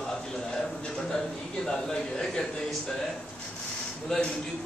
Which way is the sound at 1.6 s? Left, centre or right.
Centre.